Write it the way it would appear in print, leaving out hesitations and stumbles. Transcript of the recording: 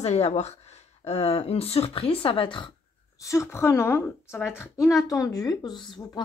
Vous allez avoir une surprise, ça va être surprenant, ça va être inattendu. Vous